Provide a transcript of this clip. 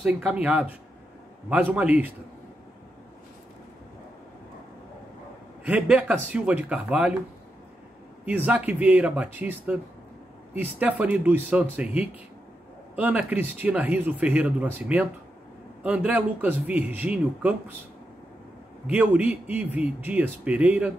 Encaminhados. Mais uma lista. Rebeca Silva de Carvalho, Isaac Vieira Batista, Stephanie dos Santos Henrique, Ana Cristina Riso Ferreira do Nascimento, André Lucas Virgínio Campos, Gueuri Ive Dias Pereira.